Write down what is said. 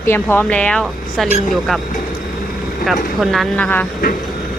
เตรียมพร้อมแล้วสลิงอยู่กับคนนั้นนะคะ